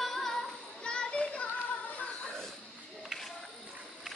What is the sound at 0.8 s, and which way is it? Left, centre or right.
Children playing, left.